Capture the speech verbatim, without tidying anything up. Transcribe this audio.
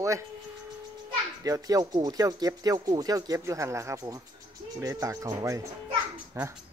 ย เดี๋ยวเที่ยวกู่เที่ยวเก็บเที่ยวกู่เที่ยวเก็บอยู่หันล่ะครับผม ผู้ใดตากเขาไว้ นะ